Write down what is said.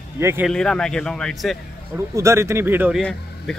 ये खेल नहीं रहा, मैं खेल रहा हूँ राइट से। और उधर इतनी भीड़ हो रही है।